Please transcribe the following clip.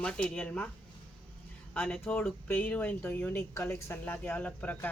મટીરિયલમાં અને થોડુંક પહેર્યું હોય ને તો યુનિક કલેક્શન લાગે, અલગ પ્રકાર.